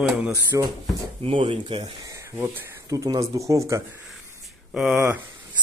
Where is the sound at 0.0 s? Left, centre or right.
Centre.